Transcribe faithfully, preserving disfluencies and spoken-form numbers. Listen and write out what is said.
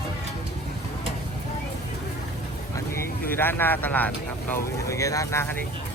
อันนี้คือด้านหน้าตลาดครับ เราอยู่แค่ด้านหน้านี้